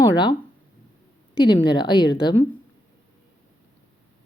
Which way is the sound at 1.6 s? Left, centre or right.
Centre.